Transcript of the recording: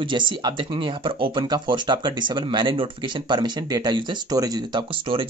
तो जैसे आप देखेंगे यहाँ पर ओपन का, फोर्स स्टॉप का, disable, manage notification, permission, data usage, storage usage, तो आपको स्टोरेज